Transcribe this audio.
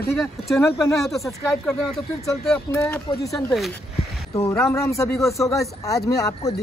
ठीक है। चैनल पर नए हो तो सब्सक्राइब कर देना। तो फिर चलते हैं अपने पोजीशन पे। तो राम राम सभी को। सो गाइस आज मैं आपको।